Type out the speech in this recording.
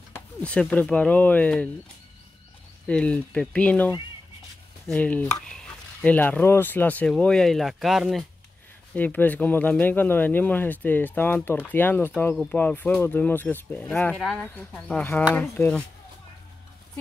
Se preparó el pepino, el arroz, la cebolla y la carne. Y pues como también cuando venimos estaban torteando, estaba ocupado el fuego, tuvimos que esperar. Esperar a que saliera. Ajá, pero...